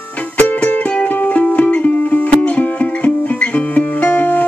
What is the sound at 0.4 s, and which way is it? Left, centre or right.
Music, left.